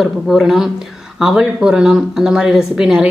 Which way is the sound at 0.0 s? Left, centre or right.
Centre.